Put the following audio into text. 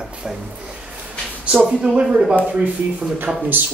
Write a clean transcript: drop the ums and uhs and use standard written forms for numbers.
Thing. So if you deliver it about 3 feet from the company's